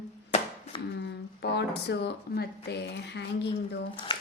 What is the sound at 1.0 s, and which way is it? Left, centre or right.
Speech, left.